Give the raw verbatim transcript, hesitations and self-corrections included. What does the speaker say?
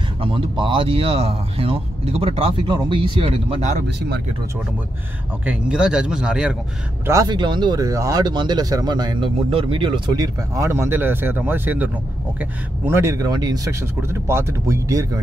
நம்ம வந்து பாதியாக ஏன்னோ இதுக்கப்புறம் டிராஃபிக்லாம் ரொம்ப ஈஸியாக இந்த மாதிரி நேரோ busy market roads ஓட்டும்போது. ஓகே, இங்கே தான் ஜட்மெண்ட்ஸ் நிறையா இருக்கும். டிராஃபிக்கில் வந்து ஒரு ஆடு மந்தையில் சேர மாதிரி நான் இன்னும் இன்னொரு வீடியோவில் சொல்லியிருப்பேன், ஆடு மந்தையில் சேர்ற மாதிரி சேர்ந்துடணும். ஓகே, முன்னாடி இருக்கிற வண்டி இன்ஸ்ட்ரக்ஷன்ஸ் கொடுத்துட்டு பார்த்துட்டு போய்கிட்டே இருக்க.